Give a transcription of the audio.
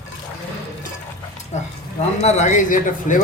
রান্নার আগেই যে একটা ফ্লেভার।